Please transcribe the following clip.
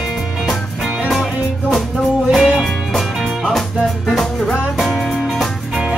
And I ain't going nowhere. I'm standing on the rock.